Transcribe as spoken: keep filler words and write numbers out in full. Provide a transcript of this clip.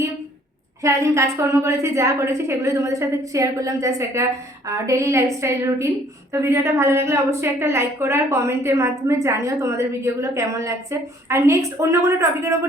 সারাদিন কাজকর্ম করেছি, যা করেছি সেগুলোই তোমাদের সাথে শেয়ার করলাম, জাস্ট একটা daily lifestyle routine. তো ভিডিওটা ভালো লাগলে অবশ্যই একটা লাইক করো আর কমেন্টের মাধ্যমে জানিও তোমাদের ভিডিওগুলো কেমন লাগছে। আর নেক্সট অন্য কোনো টপিকের ওপর।